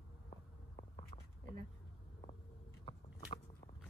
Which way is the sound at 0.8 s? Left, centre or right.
Centre.